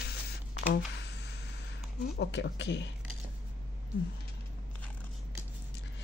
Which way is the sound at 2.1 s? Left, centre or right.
Left.